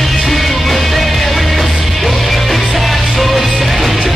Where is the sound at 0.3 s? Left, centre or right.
Centre.